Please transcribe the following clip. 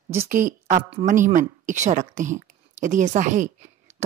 जिसकी आप मन ही मन इच्छा रखते हैं। यदि ऐसा है तो।